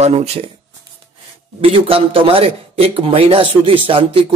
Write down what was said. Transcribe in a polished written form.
છે. બીજું કામ તમારે એક મહિના સુધી શાંતિ.